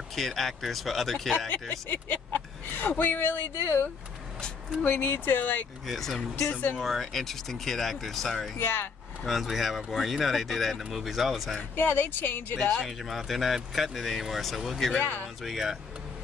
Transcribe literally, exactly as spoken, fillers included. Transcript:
Kid actors for other kid actors. Yeah, we really do. We need to like Get some, some, do some more interesting kid actors. Sorry. Yeah. The ones we have are boring. You know they do that in the movies all the time. Yeah, they change it up. They change them out. They're not cutting it anymore, so we'll get rid of the ones we got.